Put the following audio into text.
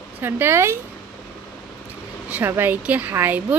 সন্টাই সবাইকে হাই।